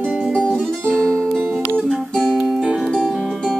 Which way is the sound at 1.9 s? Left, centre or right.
Centre.